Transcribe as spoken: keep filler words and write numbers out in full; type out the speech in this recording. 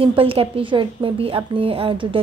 Simple capri shirt में भी अपने जो।